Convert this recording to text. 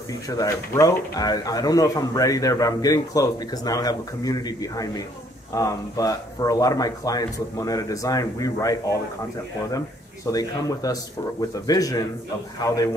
Feature that I wrote. I don't know if I'm ready there, but I'm getting close because now I have a community behind me. But for a lot of my clients with Moneta Design, we write all the content for them. So they come with us with a vision of how they